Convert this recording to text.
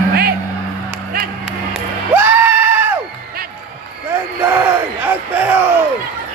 Sending SPO.